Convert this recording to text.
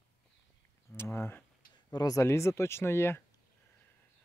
Розаліза точно є.